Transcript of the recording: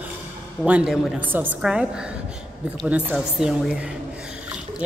One dem weh nuh subscribe, big up unu self same way.